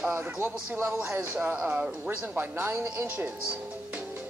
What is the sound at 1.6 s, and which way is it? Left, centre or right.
Speech, centre.